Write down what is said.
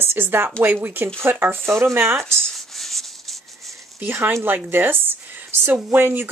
Is that way we can put our Fotomat behind like this. So when you